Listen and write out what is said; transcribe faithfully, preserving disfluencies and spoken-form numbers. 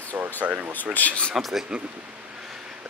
So exciting, we'll switch to something.